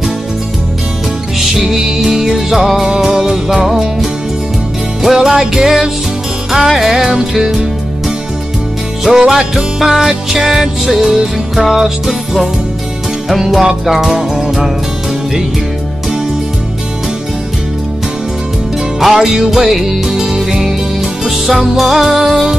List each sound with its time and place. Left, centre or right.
1.4 s music: centre
5.0 s music: centre
7.0 s music: centre
9.0 s music: centre
18.9 s music: centre